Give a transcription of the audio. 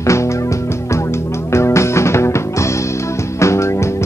(no speech)